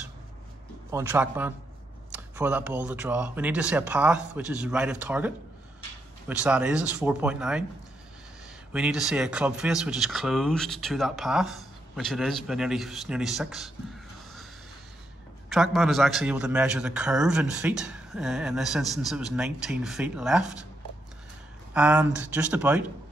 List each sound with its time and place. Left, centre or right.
0.9 s a man's voice: centre
8.7 s a man's voice: centre
15.5 s a man's voice: centre
21.7 s a man's voice: centre